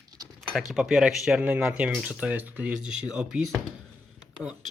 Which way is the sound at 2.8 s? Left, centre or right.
Centre.